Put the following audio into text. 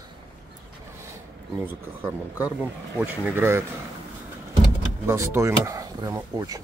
Музыка Harman Kardon очень играет достойно, прямо очень.